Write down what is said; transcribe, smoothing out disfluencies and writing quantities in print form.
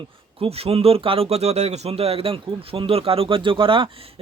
খুব সুন্দর কারুকার্য করা, সুন্দর, একদম খুব সুন্দর কারুকার্য করা।